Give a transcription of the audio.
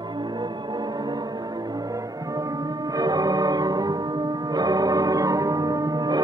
(no speech)